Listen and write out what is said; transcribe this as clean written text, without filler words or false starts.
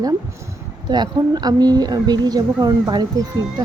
তো এখন আমি বেরিয়ে যাব, কারণ বাড়িতে ফিরতে।